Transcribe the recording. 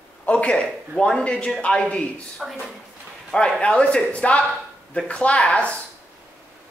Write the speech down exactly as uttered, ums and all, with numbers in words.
Okay, one digit I Ds. Okay. All right, now listen, stop. The class.